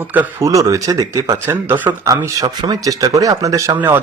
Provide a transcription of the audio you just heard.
চমৎকার ফুলও রয়েছে, দেখতেই পাচ্ছেন। দর্শক, আমি সবসময় চেষ্টা করি আপনাদের সামনে।